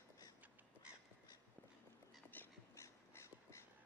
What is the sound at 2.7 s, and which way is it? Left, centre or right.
Crow, left.